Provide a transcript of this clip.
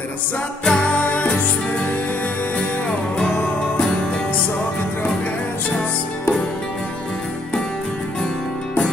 Teraz zatańczmy, dajmy sobie trochę czasu.